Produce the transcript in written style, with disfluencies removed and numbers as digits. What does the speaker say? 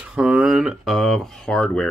Ton of hardware.